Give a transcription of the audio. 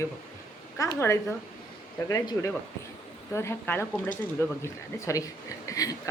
बघते. का सोडायचं? सगळ्यांची व्हिडिओ बघते. तर ह्या काळ्या कोंबड्याचा व्हिडिओ बघितला, नाही सॉरी.